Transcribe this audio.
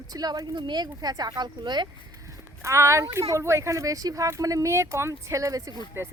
ছিল, আবার কিন্তু মেঘ উঠে আছে আকাল খুলে। আর কি বলবো, এখানে বেশিরভাগ মানে মেয়ে কম, ছেলে বেশি ঘুরতে এসে।